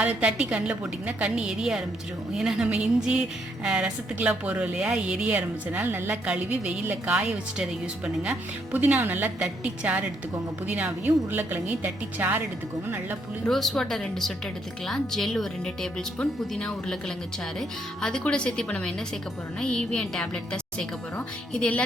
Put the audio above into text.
அதை தட்டி கண்ணில் போட்டிங்கன்னா கண் எரிய ஆரம்பிச்சிடும். ஏன்னா நம்ம இஞ்சி ரசத்துக்கெலாம் போகிறோம் இல்லையா, எரிய ஆரம்பிச்சதுனால நல்லா கழுவி வெயிலில் காய வச்சுட்டு அதை யூஸ் பண்ணுங்கள். புதினாவை நல்லா தட்டி சாறு எடுத்துக்கோங்க. புதினாவையும் உருளைக்கிழங்கையும் தட்டி சாறு எடுத்துக்கோங்க. நல்லா ரோஸ் வாட்டர் 2 சொட்டு எடுத்துக்கலாம். ஜெல் ஒரு 2 டேபிள் ஸ்பூன், புதினா உருளைக்கிழங்கு சாறு. அது கூட சேர்த்து இப்போ நம்ம என்ன சேர்க்க போகிறோம்னா ஈவிஎன் டேப்லெட் தான் சேர்க்க போகிறோம். இது எல்லா